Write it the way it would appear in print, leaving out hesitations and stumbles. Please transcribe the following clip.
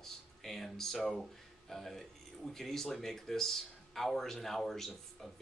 And so we could easily make this hours and hours of